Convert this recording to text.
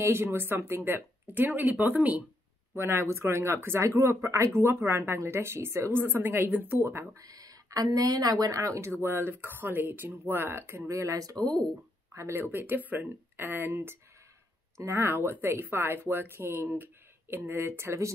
Asian was something that didn't really bother me when I was growing up, because I grew up around Bangladeshis, so it wasn't something I even thought about. And then I went out into the world of college and work and realized, oh, I'm a little bit different. And now at 35, working in the television